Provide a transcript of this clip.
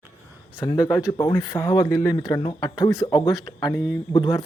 संध्याकाळचे 5:45 वाजलेले आहे मित्रांनो, 28 ऑगस्ट आणि बुधवार.